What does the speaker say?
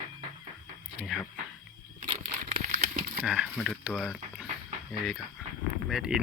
นี่ครับ มาดูตัว นี้ดีกว่า Made in.